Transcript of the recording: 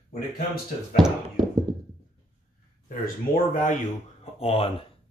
When it comes to value, there's more value on